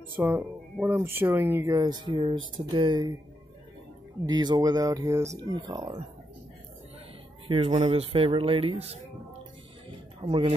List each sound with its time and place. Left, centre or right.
0.2 s speech: centre
4.3 s speech: centre
7.4 s speech: right
10.2 s speech: right